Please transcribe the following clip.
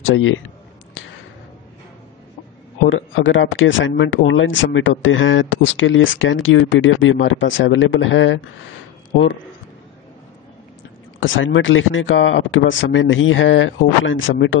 चाहिए। और अगर आपके assignment online submit होते हैं तो उसके लिए स्कैन की हुई PDF भी हमारे पास अवेलेबल है। और असाइनमेंट लिखने का आपके पास समय नहीं है, ऑफलाइन सबमिट।